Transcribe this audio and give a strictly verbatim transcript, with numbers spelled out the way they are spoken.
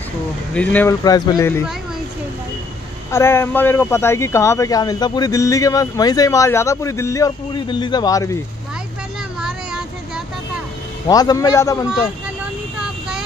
तो reasonable price पे ले ली। भाई वहीं से लाई। अरे अम्मा मेरे को पता है कि कहाँ पे क्या मिलता, पूरी दिल्ली के वहीं से ही माल जाता, पूरी दिल्ली और पूरी दिल्ली से बाहर भी। भाई पहले हमारे यहाँ से जाता था, वहाँ सब में ज़्यादा बनता है। कॉलोनी तो अब गए।